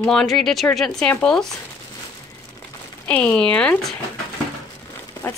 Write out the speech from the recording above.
Laundry detergent samples. And let's